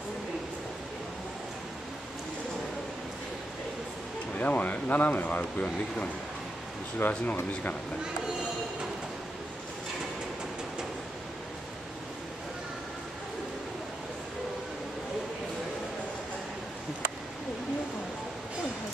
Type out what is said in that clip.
山斜めを歩くようにできとんや。後ろ足の方が短かったり。